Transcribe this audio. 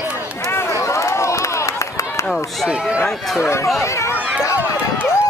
Oh, shoot. Right to her.